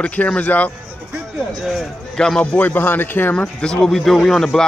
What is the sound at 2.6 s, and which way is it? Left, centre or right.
Speech, left.